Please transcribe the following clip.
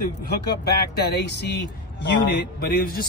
To hook up back that AC unit, but it was just.